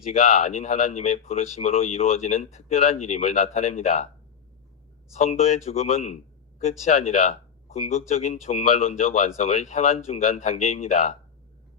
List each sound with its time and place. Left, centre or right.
0.1 s speech: left
5.1 s speech: left